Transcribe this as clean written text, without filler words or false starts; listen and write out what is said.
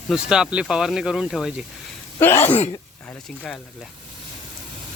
नुसतं आपली फवारणी करून ठेवायची. खायला शिंका यायला लागल्या.